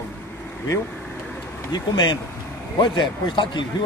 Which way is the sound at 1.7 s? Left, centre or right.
Left.